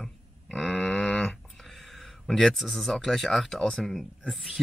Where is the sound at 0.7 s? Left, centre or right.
Centre.